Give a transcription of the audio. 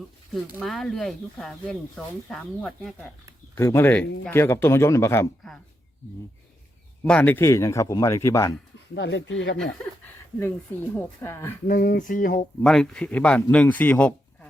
ถือมาเรื่อยอยู่ค่ะ เว้นสองสามงวดเนี่ยก็ ถือมาเลย เกี่ยวกับต้นมะยมนี่บ่ครับ ค่ะ บ้านเลขที่หยังครับ ผมบ้านเลขที่บ้าน บ้านเลขที่ครับเนี่ย 146ค่ะ 146 บ้านเลขที่บ้าน146 ค่ะ